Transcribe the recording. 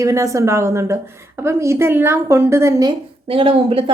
ഉണ്ടാകുന്നുണ്ട്. അപ്പം ഇതെല്ലാം കൊണ്ട് തന്നെ നിങ്ങളുടെ മുമ്പിൽ.